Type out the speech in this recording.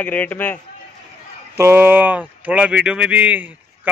Rate में, तो थोड़ा वीडियो में भी।